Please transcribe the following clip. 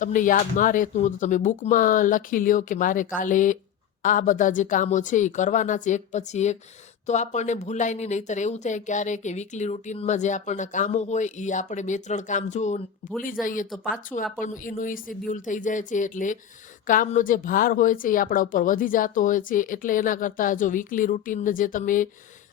તમને યાદ ના રહેતું હોય તો તમે બુકમાં લખી લ્યો કે મારે કાલે આ બધા જે કામો છે એ કરવાના છે એક પછી એક, તો આપણને ભૂલાય નહીં. નહીંતર એવું થાય ક્યારે કે વીકલી રૂટીનમાં જે આપણના કામો હોય એ આપણે બે ત્રણ કામ જો ભૂલી જઈએ તો પાછું આપણનું એનું એ શેડ્યુલ થઈ જાય છે, એટલે કામનો જે ભાર હોય છે એ આપણા ઉપર વધી જતો હોય છે. એટલે એના કરતાં જો વીકલી રૂટીનને જે તમે